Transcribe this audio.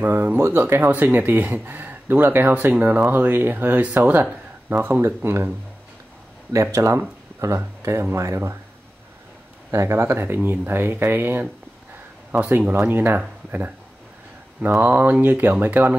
Mỗi cái housing này thì đúng là cái housing nó hơi hơi hơi xấu thật, nó không được đẹp cho lắm. Đâu rồi, cái ở ngoài đâu rồi. Đây, các bác có thể nhìn thấy cái housing của nó như thế nào. Đây này, nó như kiểu mấy cái con.